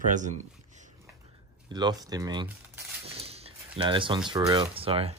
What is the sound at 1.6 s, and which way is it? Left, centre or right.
Speech, centre.